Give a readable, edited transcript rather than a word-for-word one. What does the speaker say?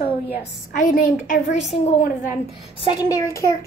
So yes, I named every single one of them. Secondary character.